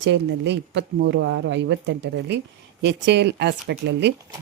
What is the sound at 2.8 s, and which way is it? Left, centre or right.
Speech, right.